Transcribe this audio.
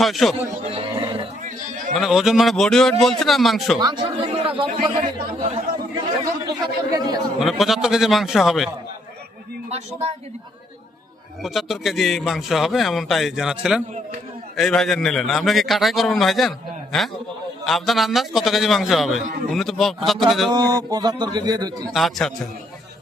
600 মানে ওজন, মানে বডি ওয়েট বলছে না মাংস? মানে 75 কেজি মাংস হবে, 75 কেজি মাংস হবে এমনটাই জানাচ্ছিলেন। এই ভাইজান নিলেন। আপনি কি কাটাই করবেন ভাইজান? হ্যাঁ, আপনার আন্দাজ কত কেজি মাংস হবে? উনি তো 75 কেজি। 75 কেজি ধরছি। আচ্ছা আচ্ছা।